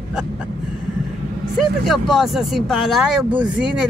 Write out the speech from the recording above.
Sempre que eu posso assim parar, eu buzino.